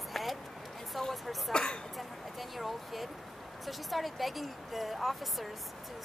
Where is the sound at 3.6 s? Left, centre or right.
Centre.